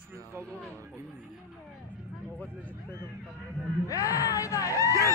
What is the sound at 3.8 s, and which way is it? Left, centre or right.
Speech, left.